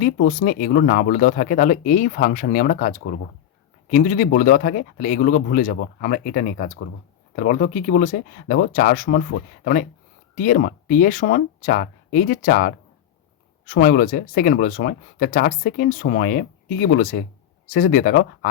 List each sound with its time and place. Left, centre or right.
0.0 s speech: left
10.3 s speech: left